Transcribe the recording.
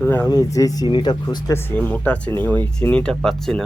তবে আমি যে চিনিটা খুঁজতেছি, মোটা চিনি, ওই চিনিটা পাচ্ছি না।